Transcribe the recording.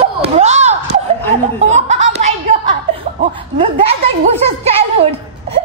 Bro! I know this one. Oh my God! Oh, that's like Bush's childhood.